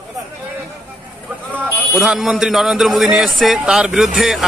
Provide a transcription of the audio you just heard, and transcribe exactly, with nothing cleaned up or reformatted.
প্রধানমন্ত্রী নরেন্দ্র মোদী নিয়ে এসছে, তার বিরুদ্ধে।